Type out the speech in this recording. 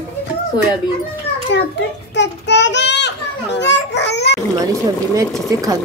Soybean. हाँ। हमारी सब्जी में अच्छे से खस।